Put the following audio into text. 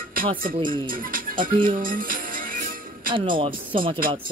Possibly appeal. I don't know so much about